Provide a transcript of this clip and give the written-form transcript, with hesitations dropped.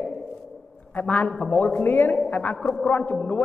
ឲ្យបានប្រមូលគ្នាឲ្យបានគ្រប់គ្រាន់ចំនួន។